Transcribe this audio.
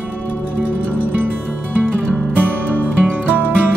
(no speech)